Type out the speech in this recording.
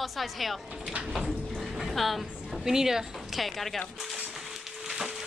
Size hail. We need to, okay, gotta go.